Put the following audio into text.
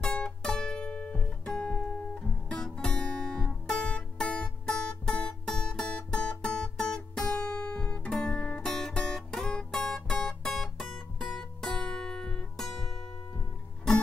(no speech)